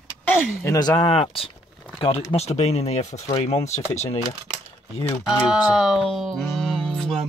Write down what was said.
In his heart. God, it must have been in here for 3 months if it's in here. You beauty. Oh.